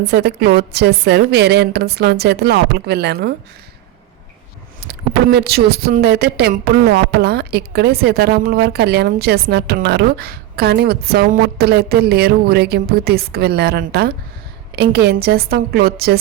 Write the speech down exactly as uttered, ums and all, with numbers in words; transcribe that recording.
అయితే క్లోజ్ చేశారు. వేరే ఎంట్రన్స్లోంచి అయితే లోపలికి వెళ్ళాను. ఇప్పుడు మీరు చూస్తుంది అయితే టెంపుల్ లోపల. ఇక్కడే సీతారాముల వారు కళ్యాణం చేసినట్టున్నారు. కానీ ఉత్సవమూర్తులు అయితే లేరు, ఊరేగింపుకి తీసుకువెళ్ళారంట. ఇంకేం చేస్తాం, క్లోజ్ చేసి.